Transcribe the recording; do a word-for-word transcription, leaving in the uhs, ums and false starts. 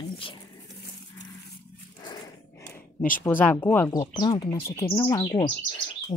Meu esposo agou, agou a planta, mas isso aqui não agou.